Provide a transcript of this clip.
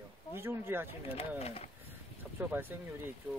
이중지 하시면은 잡초 발생률이 조금.